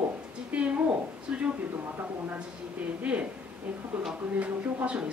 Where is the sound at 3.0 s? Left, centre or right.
Right.